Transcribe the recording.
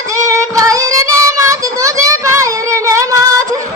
पायरीने माची, तुझी पायरीने माची।